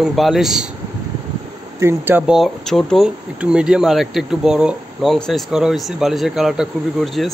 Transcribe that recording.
এবং বালিশ তিনটা ছোট, একটু মিডিয়াম, আর একটা একটু বড় লং সাইজ করা হয়েছে। বালিশের কালারটা খুবই গর্জিয়াস।